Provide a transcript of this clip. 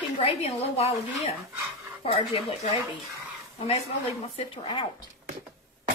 Gravy in a little while again for our giblet gravy. I may as well leave my sifter out.